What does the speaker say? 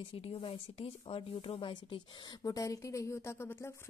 Basidiomycetes और Deuteromycetes. Mortality नहीं होता का मतलब।